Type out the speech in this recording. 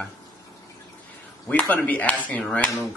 We finna be asking random.